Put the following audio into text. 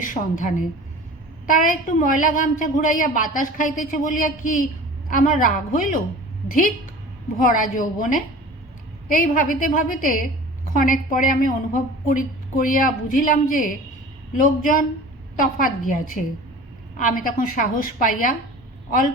সন্ধানে। তারা একটু ময়লা গামছা ঘুরাইয়া বাতাস খাইতেছে বলিয়া কি আমার রাগ হইল? ধিক ভরা যৌবনে! এই ভাবিতে ভাবিতে ক্ষণেক পরে আমি অনুভব করিয়া বুঝিলাম যে লোকজন তফাত গিয়াছে। আমি তখন সাহস পাইয়া অল্প।